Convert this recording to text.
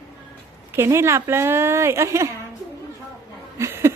เขียนให้หลับเลยเอ้ย